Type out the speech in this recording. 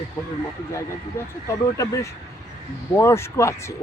একরের মতো জায়গা জুড়ে আছে, তবে ওটা বেশ বয়স্ক আছে।